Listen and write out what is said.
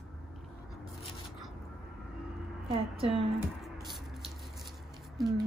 Tehát.